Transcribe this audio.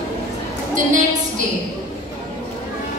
The next day.